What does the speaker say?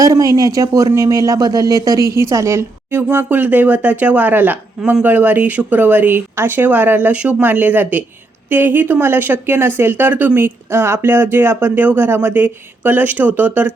दर महिन्याच्या पौर्णिमेला बदलले तरीही चालेल किंवा कुलदैवताच्या वाराला, मंगळवारी, शुक्रवारी असे वाराला शुभ मानले जाते. तेही तुम्हाला शक्य नसेल तर तुम्ही आपल्या जे आपण देवघरामध्ये कलश ठेवतो तर.